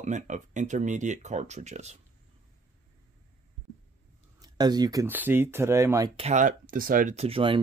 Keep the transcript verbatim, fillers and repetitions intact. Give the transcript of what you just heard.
Of intermediate cartridges. As you can see, today my cat decided to join